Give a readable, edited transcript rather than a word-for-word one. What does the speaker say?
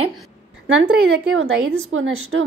ನಂತರ ಇದಕ್ಕೆ ಒಂದು 5 ಸ್ಪೂನಷ್ಟು.